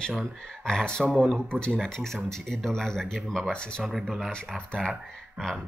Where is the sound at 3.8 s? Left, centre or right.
Centre.